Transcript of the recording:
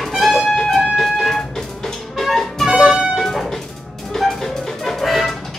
(no speech)